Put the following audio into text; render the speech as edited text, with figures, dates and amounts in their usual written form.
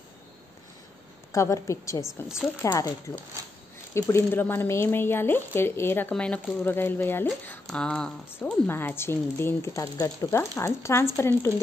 Cover pick చేసుకుని, so క్యారెట్లు. ఇప్పుడు ఇందులో మనం ఏం వేయాలి, ఏ రకమైన కూరగాయలు వేయాలి? సో మ్యాచింగ్ దీనికి తగ్గట్టుగా అది ట్రాన్స్పరెంట్ ఉంది.